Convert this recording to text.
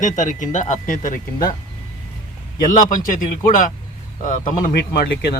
ತಾರೀಕಿಂದ 10ನೇ ತಾರೀಕಿಂದ ಎಲ್ಲ ಪಂಚಾಯತಿಗಳು ಕೂಡ ತಮ್ಮನ್ನು ಮೀಟ್ ಮಾಡಲಿಕ್ಕೆ.